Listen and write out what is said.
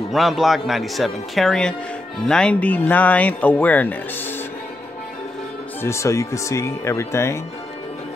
Run block, 97 carrying, 99 awareness. Just so you can see everything.